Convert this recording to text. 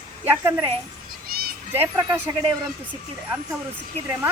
ಯಾಕಂದರೆ ಜಯಪ್ರಕಾಶ್ ಹೆಗಡೆಯವರಂತೂ ಸಿಕ್ಕಿದ್ರೆ, ಅಂಥವರು ಸಿಕ್ಕಿದ್ರೆ.